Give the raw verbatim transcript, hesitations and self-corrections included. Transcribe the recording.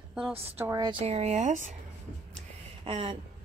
Little storage areas. And